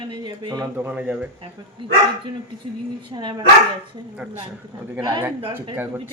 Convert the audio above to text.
সোনার দোকানে যাবে। তারপর কৃষ্ণের জন্য কিছু জিনিস আনা বাকি আছে। আচ্ছা, ওদিকে রাজা চিৎকার করছে।